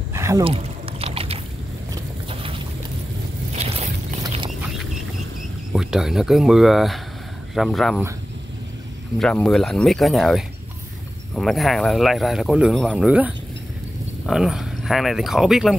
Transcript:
Thả luôn. Ôi trời, nó cứ mưa răm răm răm, mưa lạnh miết cả nhà ơi. Còn mấy cái hang là lai ra là có lươn nó vào nữa. Đó, hang này thì khó biết lắm.